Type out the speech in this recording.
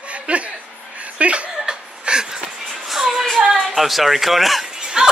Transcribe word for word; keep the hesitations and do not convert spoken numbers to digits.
Oh my god. I'm sorry, Kona.